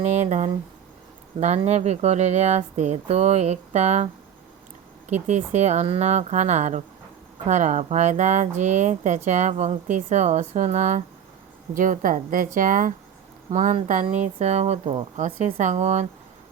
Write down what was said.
धान्य पिकवलेले असते. तो एकटा कितीसे अन्न खाणार? खरा फायदा जे त्याच्या पंक्तीस बसून जेवतात त्यांच्या महत्तांनीच होतो. असे सांगून.